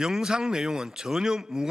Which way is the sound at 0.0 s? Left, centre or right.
Centre.